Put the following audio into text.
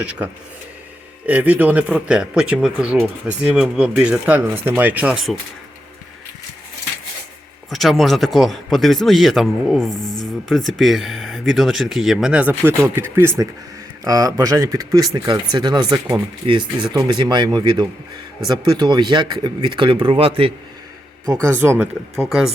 Відео не про те. Потім ми, кажу, знімемо більш детально, у нас немає часу. Хоча можна тако подивитися, ну, є там, в принципі, відео начинки є. Мене запитував підписник, а бажання підписника — це для нас закон, і за то ми знімаємо відео. Запитував, як відкалібрувати показометр.